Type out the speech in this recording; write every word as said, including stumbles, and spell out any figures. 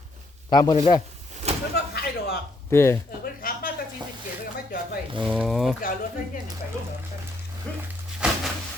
ถามเพิ่นเด้อ เพิ่นมาขายดอก เต้ เออเพิ่นขับมาตั้งสี่สิบเกียรเพิ่นก็มาจอดไว้ อ๋อ เพิ่นก็เอารถไฟเงี้ยนี่ไปสองคัน